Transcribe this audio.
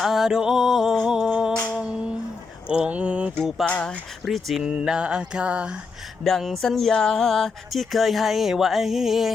ดง องค์ปู่ปาริจินนาคา ดังสัญญาที่เคยให้ไว้